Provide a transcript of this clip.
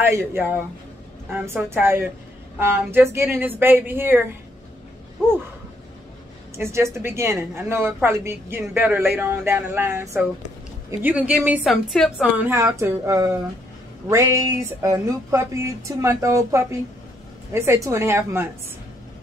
Tired, y'all. I'm so tired. Just getting this baby here. Whew, it's just the beginning. I know it'll probably be getting better later on down the line. So if you can give me some tips on how to raise a new puppy, 2-month-old puppy, they say 2.5 months.